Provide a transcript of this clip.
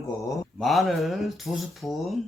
마늘 2스푼.